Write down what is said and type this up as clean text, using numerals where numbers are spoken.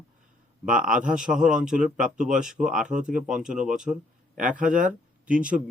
বা আধা শহর অঞ্চলের প্রাপ্তবয়স্ক 18 থেকে 55 বছর 1300।